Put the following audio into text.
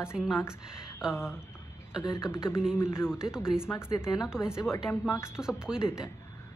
Passing marks अगर कभी कभी नहीं मिल रहे होते तो ग्रेस मार्क्स देते हैं ना, तो वैसे वो अटैम्प्ट मार्क्स तो सबको ही देते हैं।